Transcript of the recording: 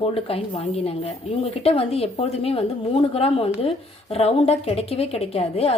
Gold coin வாங்கினாங்க. இவங்கக்கிட்ட வந்து எப்பொழுதுமே வந்து 3 கிராம் வந்து ரவுண்டாக கிடைக்கவே கிடைக்காது.